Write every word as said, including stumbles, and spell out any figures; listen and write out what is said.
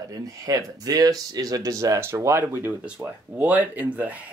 In heaven. This is a disaster. Why did we do it this way? What in the